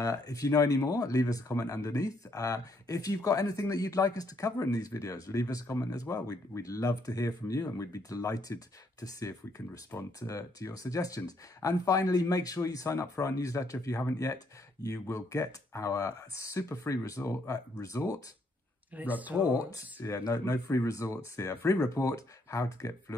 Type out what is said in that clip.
If you know any more, leave us a comment underneath. If you've got anything that you'd like us to cover in these videos, leave us a comment as well. We'd love to hear from you, and we'd be delighted to see if we can respond to your suggestions. And finally, make sure you sign up for our newsletter if you haven't yet. You will get our super free report. Yeah, no free resorts here. Free report, how to get fluent.